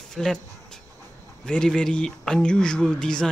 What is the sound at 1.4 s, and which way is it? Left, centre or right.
Speech, centre.